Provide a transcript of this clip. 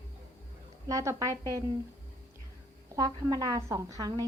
ลายต่อไปเป็น ควักธรรมดา2ครั้งใน